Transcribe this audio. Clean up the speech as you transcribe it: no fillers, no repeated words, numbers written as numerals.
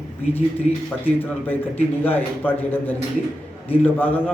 BG3 పత్తి విత్తనాలపై గట్టి నిఘా ఏర్పాటు చేయడం జరిగింది. దీనిలో భాగంగా.